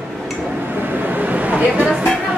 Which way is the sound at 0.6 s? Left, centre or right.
Right.